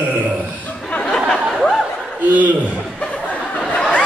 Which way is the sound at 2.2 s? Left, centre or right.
Right.